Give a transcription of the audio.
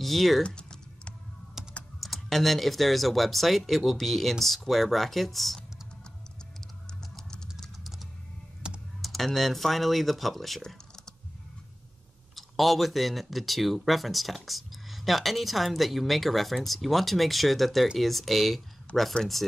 Year, and then if there is a website, it will be in square brackets. And then finally the publisher, all within the two reference tags. Now, anytime that you make a reference, you want to make sure that there is a references.